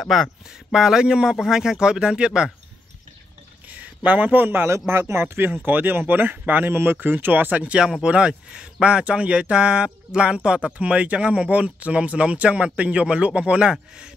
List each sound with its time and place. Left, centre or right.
0.0 s speech: centre
0.7 s speech: centre
3.7 s a man's voice: right
4.6 s speech: right
5.2 s speech: right
6.7 s speech: right
8.0 s speech: right